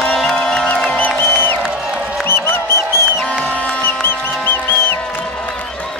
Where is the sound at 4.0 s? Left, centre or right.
Left.